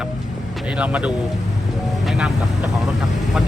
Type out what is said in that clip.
นี่เรามาดู แนะนำกับเจ้าของรถครับวัน